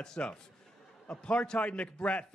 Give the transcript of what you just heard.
Stuff. Apartheid McBrat.